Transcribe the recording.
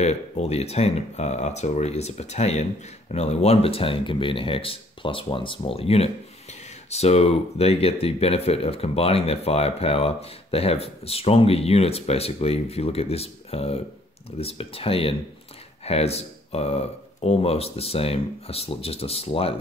All the Attayan artillery is a battalion, and only one battalion can be in a hex plus one smaller unit. So they get the benefit of combining their firepower. They have stronger units, basically. If you look at this, this battalion has almost the same, just a